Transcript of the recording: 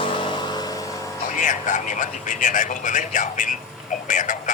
เอาแยกกันนี่มันสิเป็นยังไงผมก็เลยจับเป็น8กับ